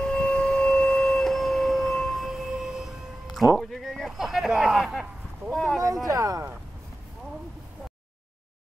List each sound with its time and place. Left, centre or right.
0.0 s a sound: centre
1.0 s a sound: centre
3.3 s bleat: centre
4.5 s speech: centre
5.5 s speech: centre
6.0 s speech: right